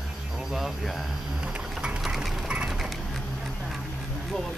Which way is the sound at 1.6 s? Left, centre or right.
Centre.